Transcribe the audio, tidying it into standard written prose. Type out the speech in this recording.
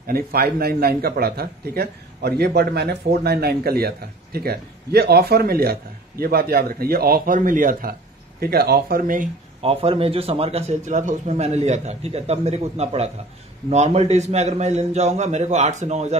यानी 599 का पड़ा था, ठीक है। और ये बड मैंने 499 का लिया था, ठीक है। ये ऑफर में लिया था, ये बात याद रखना, ये ऑफर में लिया था, ठीक है। ऑफर में जो समर का सेल चला था उसमें मैंने लिया था, ठीक है, तब मेरे को उतना पड़ा था। नॉर्मल डेज में अगर मैं लेने जाऊंगा मेरे को 8 से 9 हज़ार।